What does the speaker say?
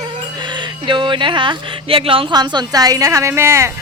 ดูนะคะ เรียกร้องความสนใจนะคะแม่แม่